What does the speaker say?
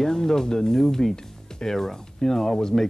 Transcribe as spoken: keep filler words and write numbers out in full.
End of the New Beat era. You know, I was making.